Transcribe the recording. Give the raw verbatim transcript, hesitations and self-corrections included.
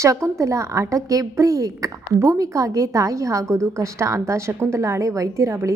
ಶಕುಂತಲಾ ಆಟಕ್ಕೆ ಬ್ರೇಕ್. ಭೂಮಿಕಾಗೆ ತಾಯಿ ಆಗೋದು ಕಷ್ಟ ಅಂತ ಶಕುಂತಲಾಳೆ ವೈದ್ಯರ ಬಳಿ.